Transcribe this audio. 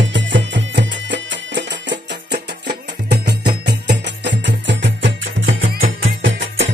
(no speech)